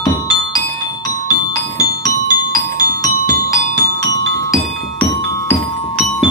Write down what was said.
(no speech)